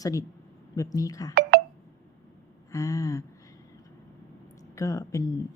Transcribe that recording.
สนิทแบบนี้ค่ะ ก็เป็น